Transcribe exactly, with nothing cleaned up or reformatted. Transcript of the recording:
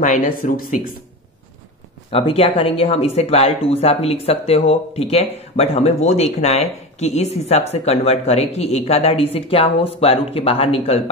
Minus root six. अभी क्या करेंगे हम, इसे ट्वेल्व टू सा भी लिख सकते हो, ठीक है, बट हमें वो देखना है कि इस हिसाब से कन्वर्ट करें कि एक आधा डिजिट क्या हो, स्क्वायर रूट के बाहर निकल पाए।